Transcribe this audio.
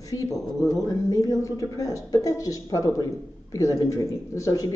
Feeble a little and maybe a little depressed, but that's just probably because I've been drinking. So she